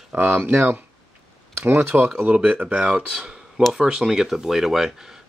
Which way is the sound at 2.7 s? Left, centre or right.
Centre.